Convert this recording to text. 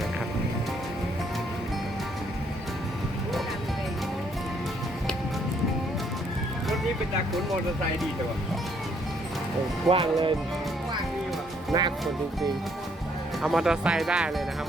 ครับ รถนี้เป็นตาขนมอเตอร์ไซค์ดีจังวะ โอ้กว้างเลย กว้างดีว่ะ น่าขนจริงๆ เอามอเตอร์ไซค์ได้เลยนะครับ